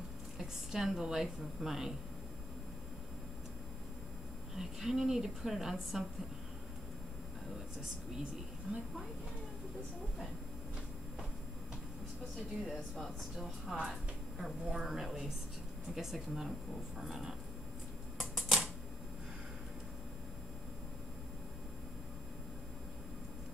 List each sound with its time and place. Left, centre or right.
0.4 s a woman's voice: centre
4.6 s a woman's voice: centre
8.7 s a woman's voice: centre
12.6 s a woman's voice: centre
18.3 s typewriter: centre